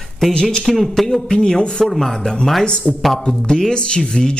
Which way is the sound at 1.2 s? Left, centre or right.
Centre.